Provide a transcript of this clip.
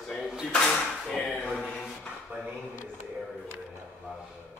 Same people. And Benin is the area where they have a lot of the.